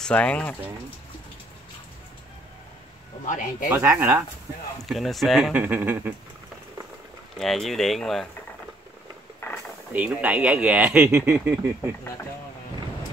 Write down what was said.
Sáng. Mở đèn Có sáng rồi đó. Cho nó sáng. Nhà dưới điện mà. Điện lúc nãy gã ghề.